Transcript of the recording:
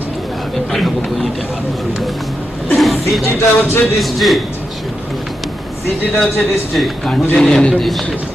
আমি পাঠাবো কই এটা? সিটিটা হচ্ছে ডিস্ট্রিক্ট, সিটিটা হচ্ছে ডিস্ট্রিক্ট, বুঝে নিন। দেশ।